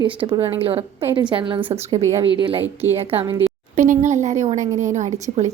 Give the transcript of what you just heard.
ഇഷ്ടപ്പെടുവാണെങ്കിൽ ഉറപ്പായിട്ടും ചാനലൊന്ന് സബ്സ്ക്രൈബ് ചെയ്യുക, വീഡിയോ ലൈക്ക് ചെയ്യുക, കമൻറ്റ് ചെയ്യുക. പിന്നെ നിങ്ങളെല്ലാവരും ഓണം എങ്ങനെയായാലും അടിച്ച് പൊളി.